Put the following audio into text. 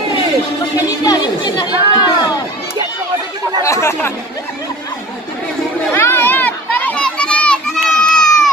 Ayo, tarik, tarik, tarik.